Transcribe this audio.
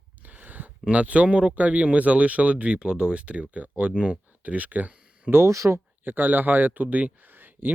На цьому рукаві ми залишили дві плодові стрілки. Одну трішки довшу, яка лягає туди,